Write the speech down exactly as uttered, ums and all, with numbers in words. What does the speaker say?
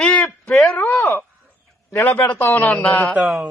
నీ పేరు నిలబెడతావు నాన్న.